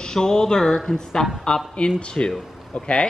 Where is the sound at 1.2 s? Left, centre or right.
Centre.